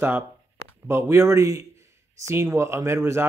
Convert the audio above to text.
Stop. But we already seen what Ahmed Reza.